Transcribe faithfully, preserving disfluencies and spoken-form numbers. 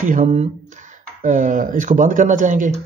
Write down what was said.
हम इसको बंद करना चाहेंगे।